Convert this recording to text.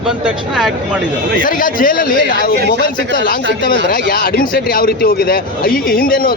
ಬಂದ ತಕ್ಷಣ ಆಕ್ಟ್ ಮಾಡಿದ್ದಾರೆ. ಸರ್, ಈಗ ಜೈಲಲ್ಲಿ ಮೊಬೈಲ್ ಸಿಗ್ತಾವೆ, ಲಾಂಗ್ ಸಿಗ್ತವೆ ಅಂದ್ರೆ ಅಡ್ಮಿನಿಸ್ಟ್ರೇಟರ್ ಯಾವ ರೀತಿ ಹೋಗಿದೆ? ಈಗ ಹಿಂದೇನು?